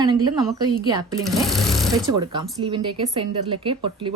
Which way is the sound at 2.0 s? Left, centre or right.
Centre.